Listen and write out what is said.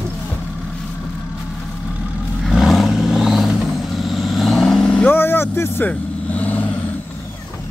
Yo, yo, düzsün.